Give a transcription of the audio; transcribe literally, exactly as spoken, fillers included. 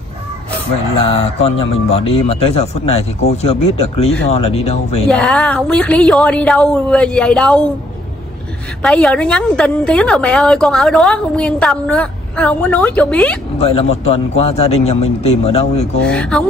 Vậy là con nhà mình bỏ đi mà tới giờ phút này thì cô chưa biết được lý do là đi đâu về đâu. Dạ, không biết lý do đi đâu về đâu. Bây giờ nó nhắn tin tiếng rồi mẹ ơi con ở đó không yên tâm nữa, nó không có nói cho biết. Vậy là một tuần qua gia đình nhà mình tìm ở đâu thì cô? Không.